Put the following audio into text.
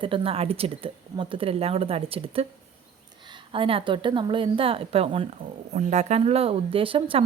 ിട്ടൊന്ന് അടിച്ചെടുത്ത്, മൊത്തത്തിലെല്ലാം കൂടെ ഒന്ന് അടിച്ചെടുത്ത് അതിനകത്തോട്ട് നമ്മൾ എന്താ ഇപ്പം ഉണ്ടാക്കാനുള്ള ഉദ്ദേശം.